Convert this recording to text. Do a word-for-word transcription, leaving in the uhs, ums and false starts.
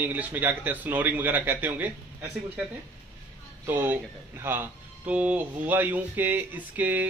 English में क्या कहते हैं, स्नोरिंग वगैरह कहते होंगे, ऐसे कुछ कहते हैं। तो हाँ, तो हुआ यूं कि इसके।